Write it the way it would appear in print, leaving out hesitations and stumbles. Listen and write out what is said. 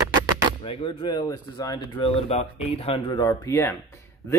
Regular drill is designed to drill at about 800 RPM.